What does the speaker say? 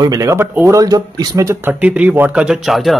मिलेगा। But overall जो इसमें जो 33 वॉट का जो चार्जर।